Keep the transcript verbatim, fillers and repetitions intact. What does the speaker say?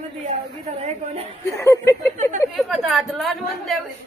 ये पता।